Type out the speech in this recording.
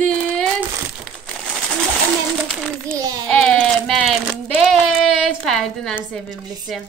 İndi MMD'simizi yeyərik. MMD Fərdin ən sevimlisi.